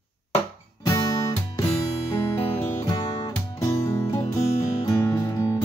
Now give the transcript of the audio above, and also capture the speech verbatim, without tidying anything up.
(no speech)